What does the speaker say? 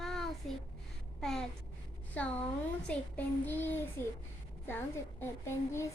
9 10 8 2 10 เป็น 20 31 เป็น